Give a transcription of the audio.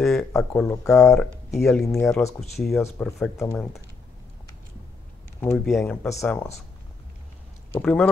A colocar y alinear las cuchillas perfectamente. Muy bien, empecemos. Lo primero